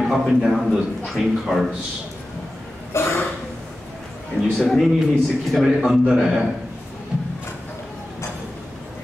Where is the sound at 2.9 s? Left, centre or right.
Left.